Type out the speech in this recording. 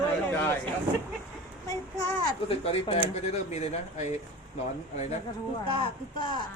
ใช่ครับ ไม่พลาด รู้สึกตอนนี้แตงก็จะเริ่มมีเลยนะไอ้หนอนอะไรนะ กุต้ากุต้า